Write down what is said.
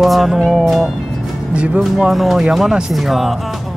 は自分も山梨には。